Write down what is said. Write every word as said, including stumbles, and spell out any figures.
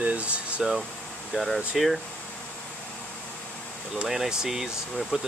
Is so we got ours here. Got little anti-seize. We're gonna put the